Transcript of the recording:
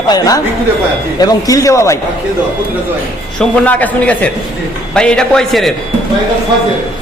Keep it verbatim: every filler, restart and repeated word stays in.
পায় না? ভিক্টোরিয়া পায়া, জি। এবং কিল দেওয়া ভাই? হ্যাঁ, খিল দেওয়া, প্রতিটা জয়েন্ট। সম্পূর্ণ আকাশমণি গাছের। জি। ভাই, এটা কয় সেরের? ভাই, এটা ছয় সের।